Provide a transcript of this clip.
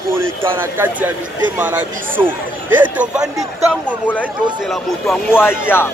Koleka na kati ya mitema na biso. E tovandi ntango molai tozela moto yango aya.